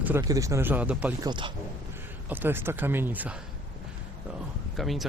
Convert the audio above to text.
Która kiedyś należała do Palikota. A to jest ta kamienica. No, kamienica.